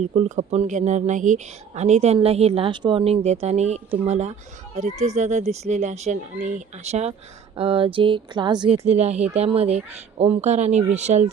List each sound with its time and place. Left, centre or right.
0.0 s speech: right